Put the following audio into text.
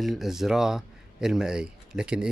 الزراعة المائية. لكن.